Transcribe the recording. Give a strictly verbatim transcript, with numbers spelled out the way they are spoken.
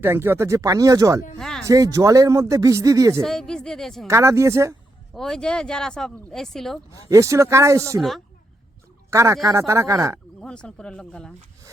ট্যাঙ্কি অর্থাৎ যে পানীয় জল, হ্যাঁ। সেই জলের মধ্যে বিষ দিয়ে দিয়েছে। সেই বিষ দিয়ে দিয়েছে। কারা দিয়েছে? ওই যে যারা সব এসেছিল। এসছিল কারা? এসছিল কারা? কারা তারা? কারা? ঘনসনপুরের লোক গেলা।